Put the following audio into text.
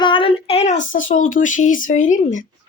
En hassas olduğu şeyi söyleyeyim mi?